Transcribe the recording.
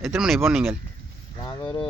எத்தனை மணிக்கு போனீங்க? நாங்கள் ஒரு